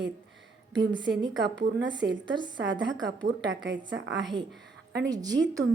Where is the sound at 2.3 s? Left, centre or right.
Centre.